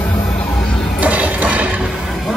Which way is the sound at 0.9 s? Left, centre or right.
Right.